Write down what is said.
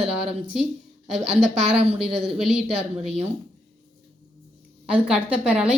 அதில் ஆரம்பித்து அந்த பேரா முடிகிறது வெளியிட்டார் முறையும், அதுக்கு அடுத்த பேரால.